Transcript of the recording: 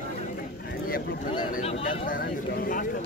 ఎప్పుడు.